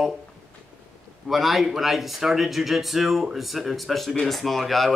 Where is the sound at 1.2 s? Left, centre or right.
Centre.